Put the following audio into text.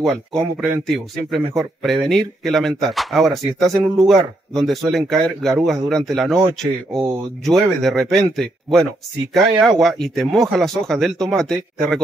Igual, como preventivo, siempre es mejor prevenir que lamentar. Ahora, si estás en un lugar donde suelen caer garugas durante la noche o llueve de repente, bueno, si cae agua y te moja las hojas del tomate, te